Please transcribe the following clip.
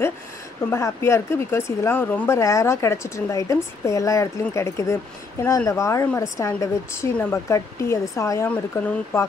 ரொம்ப ஹாப்பியாக இருக்குது. Because இதெல்லாம் ரொம்ப ரேராக கிடச்சிட்டு இருந்த ஐட்டம்ஸ் இப்போ எல்லா இடத்துலையும் கிடைக்குது. ஏன்னா அந்த வாழை மர ஸ்டாண்டை வச்சு நம்ம கட்டி அது சாயாமல் இருக்கணும்னு.